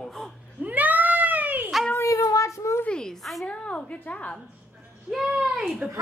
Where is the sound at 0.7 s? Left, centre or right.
Right.